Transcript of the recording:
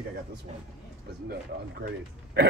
I got this one, but no, ungraded.